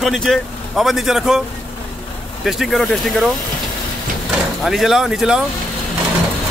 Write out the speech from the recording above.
नीचे, वापस नीचे रखो। टेस्टिंग करो, टेस्टिंग करो। हाँ, नीचे लाओ, नीचे लाओ।